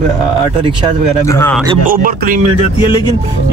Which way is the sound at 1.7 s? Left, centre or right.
Right.